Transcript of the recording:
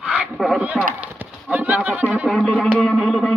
बहुत अच्छा। अब क्या करते हैं, पॉइंट ले जाएंगे या नहीं ले जाएंगे?